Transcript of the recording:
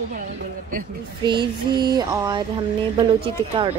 Frizzy और हमने Balochi tikka order.